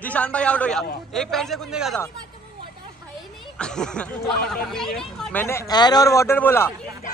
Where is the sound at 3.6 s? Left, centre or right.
Centre.